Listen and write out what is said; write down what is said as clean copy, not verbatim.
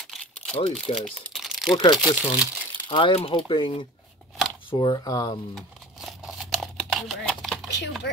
All these guys. We'll crack this one. I am hoping for Cubert.